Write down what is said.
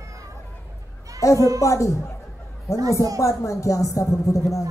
Everybody, when you say bad man can't stop and put up an hand.